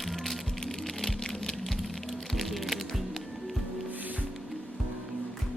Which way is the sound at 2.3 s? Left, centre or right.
Centre.